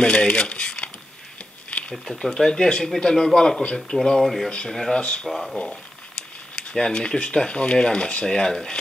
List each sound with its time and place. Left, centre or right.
0.0 s a sound: centre
1.9 s speech: centre
4.2 s speech: centre
5.0 s speech: left
5.3 s speech: centre
6.5 s speech: centre